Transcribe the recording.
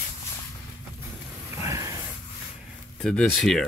To this here.